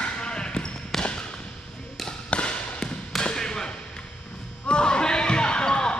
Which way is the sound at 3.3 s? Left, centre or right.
Centre.